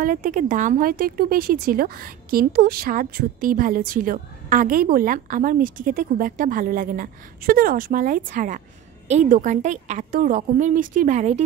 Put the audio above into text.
থেকে দাম হয়তো একটু বেশি ছিল, কিন্তু স্বাদ সত্যিই ভালো ছিল। আগেই বললাম আমার মিষ্টি খেতে খুব একটা ভালো লাগে না, শুধু রসমালাই ছাড়া। এই দোকানটায় এত রকমের মিষ্টির ভ্যারাইটি।